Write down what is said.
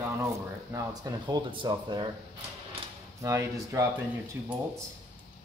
Down over it. Now it's going to hold itself there. Now you just drop in your two bolts.